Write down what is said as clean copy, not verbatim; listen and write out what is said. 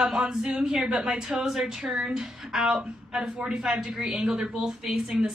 On Zoom here, but my toes are turned out at a 45-degree angle. They're both facing the